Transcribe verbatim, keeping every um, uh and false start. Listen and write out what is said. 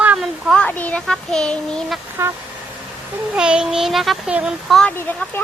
ว่ามันเพราะดีนะครับ เพลงนี้นะครับ ซึ่งเพลงนี้นะครับ เพลงมันเพราะดีนะครับ